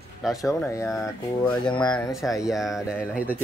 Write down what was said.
Đa số này cua Yanma này nó xài đề là Hitachi.